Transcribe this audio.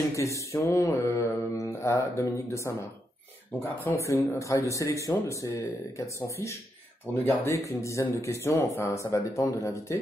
Une question à Dominique de Saint-Marc. Donc après, on fait un travail de sélection de ces 400 fiches pour ne garder qu'une dizaine de questions. Enfin, ça va dépendre de l'invité.